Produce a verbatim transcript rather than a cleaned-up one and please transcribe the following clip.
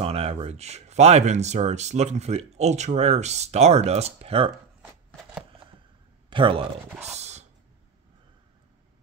On average. Five inserts, looking for the ultra rare Stardust par- parallels.